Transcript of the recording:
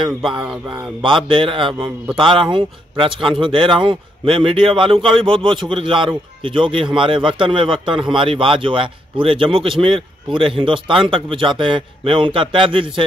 बात बता रहा हूँ, प्रेस कॉन्फ्रेंस दे रहा हूँ। मैं मीडिया वालों का भी बहुत बहुत शुक्रगुजार हूँ कि जो कि हमारे वक्तन में वक्तन हमारी बात जो है पूरे जम्मू कश्मीर, पूरे हिंदुस्तान तक पहुँचाते हैं। मैं उनका तहे दिल से।